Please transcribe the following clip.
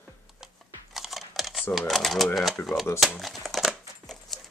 So yeah, I'm really happy about this one.